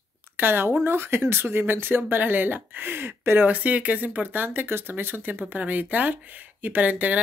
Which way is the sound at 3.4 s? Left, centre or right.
Right.